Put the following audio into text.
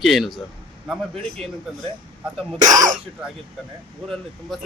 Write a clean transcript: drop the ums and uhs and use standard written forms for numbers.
ಏನು ಸರ್? ನಮ್ಮ ಬೇಡಿಕೆ ಏನಂತಂದ್ರೆ, ಆತ ಮೊದಲು ರೌಡಿ ಶೀಟರ್ ಆಗಿರ್ತಾನೆ. ಊರಲ್ಲಿ ತುಂಬಾ.